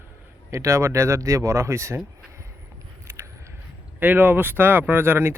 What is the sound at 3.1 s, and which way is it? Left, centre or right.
Vehicle, right.